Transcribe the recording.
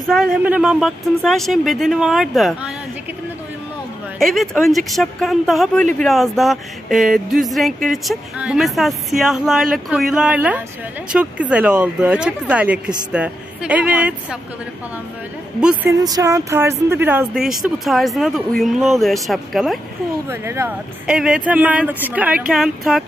Güzel, hemen hemen baktığımız her şeyin bedeni vardı. Aynen, ceketimle de uyumlu oldu böyle. Evet, önceki şapkan daha böyle biraz daha düz renkler için. Aynen. Bu mesela siyahlarla, koyularla şöyle. Çok güzel oldu. Çok güzel yakıştı. Evet. Seviyorum artık şapkaları falan böyle. Bu senin şu an tarzın da biraz değişti. Bu tarzına da uyumlu oluyor şapkalar. Cool böyle, rahat. Evet, hemen Yanında çıkarken tak.